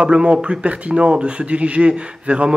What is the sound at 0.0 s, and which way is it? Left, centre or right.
Speech, right.